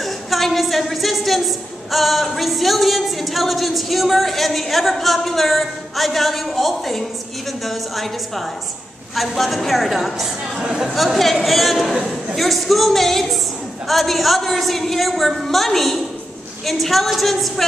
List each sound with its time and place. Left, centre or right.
0.0 s a woman's voice: centre
10.6 s speech: centre
11.1 s a woman's voice: centre